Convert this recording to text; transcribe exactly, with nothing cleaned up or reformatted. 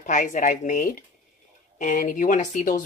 Pies that I've made. And if you wanna see those